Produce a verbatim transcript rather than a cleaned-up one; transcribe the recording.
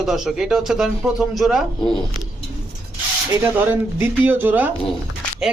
দর্শক, এটা হচ্ছে ধরেন প্রথম জোড়া, এটা ধরেন দ্বিতীয় জোড়া।